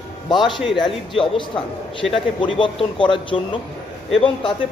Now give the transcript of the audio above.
বা সেই র্যালির যে অবস্থান সেটাকে পরিবর্তন করার জন্য এবং তাতে।